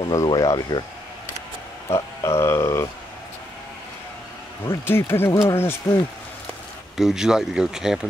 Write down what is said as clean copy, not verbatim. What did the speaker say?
Another way out of here. Uh-oh. We're deep in the wilderness, Boo. Boo, would you like to go camping?